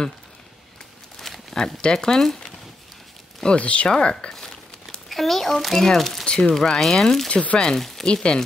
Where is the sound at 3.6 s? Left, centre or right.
Left.